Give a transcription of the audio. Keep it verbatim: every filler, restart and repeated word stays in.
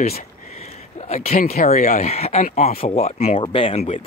Can carry a, an awful lot more bandwidth.